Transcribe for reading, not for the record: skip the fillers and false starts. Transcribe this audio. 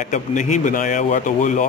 Backup नहीं बनाया हुआ तो वो लॉ।